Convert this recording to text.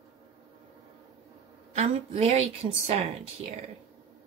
I'm very concerned here.